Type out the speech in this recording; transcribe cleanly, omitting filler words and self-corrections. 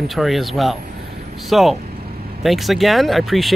Inventory as well. So, thanks again. I appreciate.